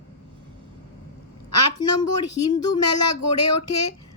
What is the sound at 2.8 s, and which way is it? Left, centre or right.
Speech, left.